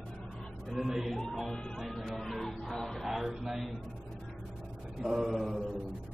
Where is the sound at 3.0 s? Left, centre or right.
Centre.